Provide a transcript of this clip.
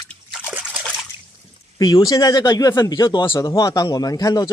比如现在这个月份比较多蛇的话，当我们看到这